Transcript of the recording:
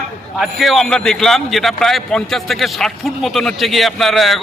আজকেও আমরা দেখলাম যেটা প্রায় 50 থেকে 60 ফুট মতন হচ্ছে গিয়ে আপনার।